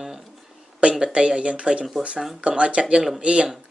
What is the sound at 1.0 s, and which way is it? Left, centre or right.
Speech, right.